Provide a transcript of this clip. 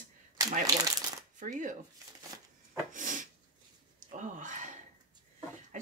Might work for you. Oh, I